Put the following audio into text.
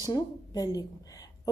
شنو بان لكم؟